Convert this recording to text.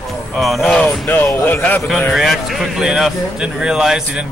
Oh no. Oh no, what happened there? Couldn't react quickly enough. Didn't realize he didn't.